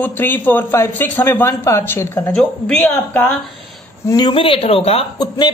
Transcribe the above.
3 4 5 6, हमें 1 part shade करना है। जो भी आपका न्यूमरेटर होगा उतने।